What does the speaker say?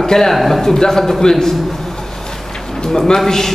كلام مكتوب داخل documents، ما فيش.